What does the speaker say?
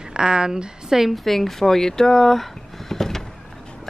And same thing for your door.